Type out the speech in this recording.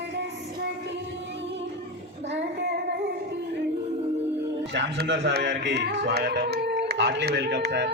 Shyam Sundar sir గారికి స్వాగతం. Heartly welcome sir.